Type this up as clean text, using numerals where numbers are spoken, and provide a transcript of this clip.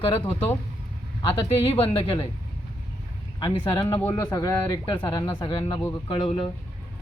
करत होतो, आता तेही बंद केलं आहे. आम्ही सरांना बोललो, सगळ्या रेक्टर सरांना सगळ्यांना कळवलं.